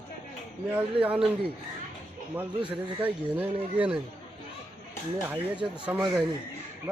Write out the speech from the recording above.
मी आज लई आनंदी आहे. मला दुसऱ्याचं काही घेणं नाही देणं नाही. मी हाय याच्यात समाधानी.